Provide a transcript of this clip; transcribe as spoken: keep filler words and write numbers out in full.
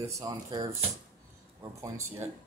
This on curves or points yet.